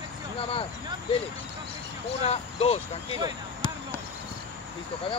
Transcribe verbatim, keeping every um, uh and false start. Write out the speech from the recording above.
Una más. Dele. Una, dos, tranquilo. Listo, cambiamos.